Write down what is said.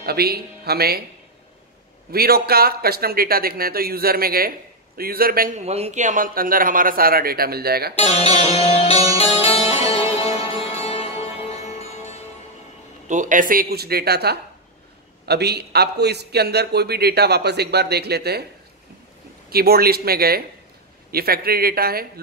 अभी हमें वीरॉक का कस्टम डेटा देखना है तो यूजर में गए तो यूजर बैंक 1 के अंदर हमारा सारा डेटा मिल जाएगा। तो ऐसे ही कुछ डेटा था। अभी आपको इसके अंदर कोई भी डेटा वापस एक बार देख लेते हैं। कीबोर्ड लिस्ट में गए, ये फैक्ट्री डेटा है।